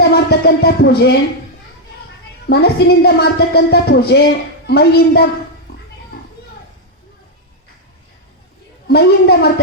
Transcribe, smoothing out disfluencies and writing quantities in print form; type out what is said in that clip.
ಮಾಡ್ತಕ್ಕಂಥ ಪೂಜೆ, ಮನಸ್ಸಿನಿಂದ ಮಾಡ್ತಕ್ಕಂಥ ಪೂಜೆ, ಮೈಯಿಂದ.